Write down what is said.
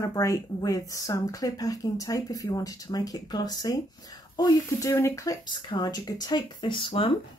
Celebrate with some clear packing tape if you wanted to make it glossy, or you could do an eclipse card. You could take this one.